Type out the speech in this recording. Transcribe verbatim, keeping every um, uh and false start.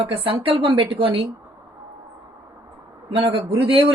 ఒక సంకల్పం పెట్టుకొని మన ఒక గురుదేవులు.